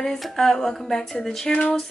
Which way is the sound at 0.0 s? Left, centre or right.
Centre.